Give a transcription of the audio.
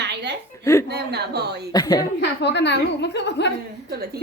อีกเด้ แนมหน้าพ่ออีก แนมหน้าพ่อกับหน้าลูกมันคือว่า คนละที